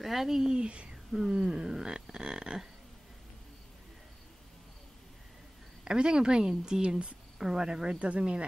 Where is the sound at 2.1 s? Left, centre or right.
Centre.